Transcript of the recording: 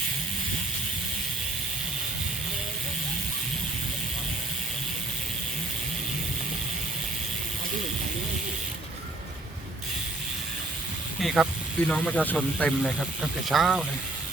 นี่ครับพี่น้องประชาชนเต็มเลยครับตั้งแต่เช้าเลย